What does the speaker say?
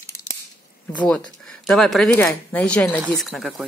Вот. Давай, проверяй. Наезжай на диск на какой.